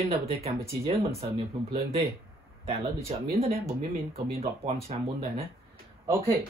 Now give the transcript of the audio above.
នៅប្រទេសកម្ពុជាយើងមិនសូវមានភ្នំភ្លើងទេតែឥឡូវដូចជាអត់មានទេណាបើមានក៏មានរាប់ពាន់ឆ្នាំមុនដែរណា។ OK។